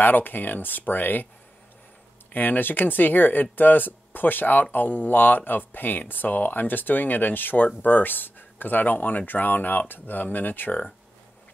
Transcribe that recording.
Rattle can spray. And as you can see here, it does push out a lot of paint. So I'm just doing it in short bursts because I don't want to drown out the miniature.